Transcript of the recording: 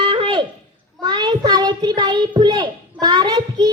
है। मैं सावित्रीबाई फुले, भारत की।